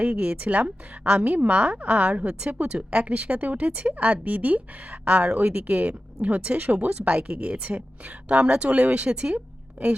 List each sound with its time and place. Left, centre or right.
0.0 s a woman's voice: right
9.8 s a woman's voice: right